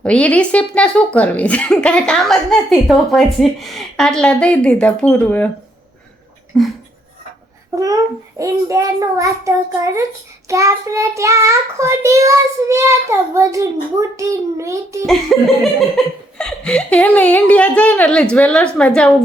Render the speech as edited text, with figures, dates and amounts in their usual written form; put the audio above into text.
હવે એ રિસિપ્ટને શું કરવી? કાંઈ કામ જ નથી, તો પછી આટલા દઈ દીધા, પૂરું એમ. હું ઇન્ડિયાનું વાતો કરું કે આપણે ત્યાં આખો દિવસ રહ્યા હતા, બધું બુટી વીટી. એને ઇન્ડિયા જાય ને એટલે જ્વેલર્સમાં જવું.